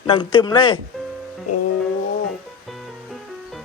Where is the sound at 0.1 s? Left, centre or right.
Centre.